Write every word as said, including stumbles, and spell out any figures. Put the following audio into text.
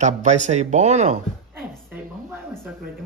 Tá, vai sair bom ou não? É, sair bom vai, mas só que vai demorar.